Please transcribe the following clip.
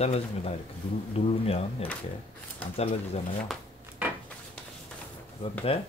잘라집니다. 이렇게 누르면 이렇게 안 잘라지잖아요. 그런데